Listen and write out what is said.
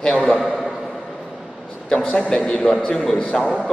Theo luật trong sách Đệ Nhị Luật chương 16.